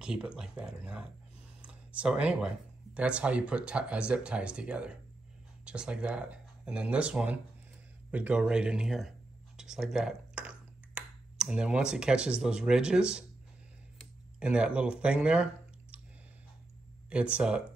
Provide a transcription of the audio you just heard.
Keep it like that or not. So anyway, that's how you put zip ties together, just like that. And then this one would go right in here, just like that. And then once it catches those ridges in that little thing there, it's